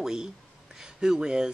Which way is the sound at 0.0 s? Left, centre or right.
Centre.